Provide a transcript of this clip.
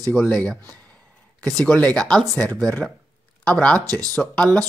Si collega al server avrà accesso alla